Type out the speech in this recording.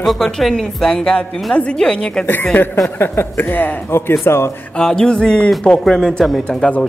Vocal training saa ngapi? Mnazijua wenyewe kazi zenu. Yeah. Okay, sawa. Juzi Paul Clement ametangaza.